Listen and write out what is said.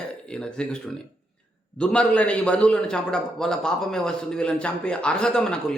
ఈయన శ్రీకృష్ణుడిని, దుర్మార్గులైన ఈ బంధువులను చంపడం వల్ల పాపమే వస్తుంది, వీళ్ళని చంపే అర్హత మనకు.